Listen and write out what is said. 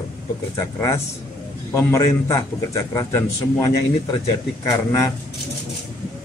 Bekerja keras, pemerintah bekerja keras, dan semuanya ini terjadi karena